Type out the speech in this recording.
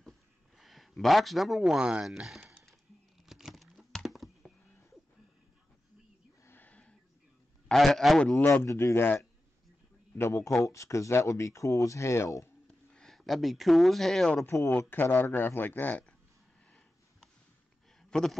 Box number 1. I would love to do that, double Colts, because that would be cool as hell. That'd be cool as hell to pull a cut autograph like that. For the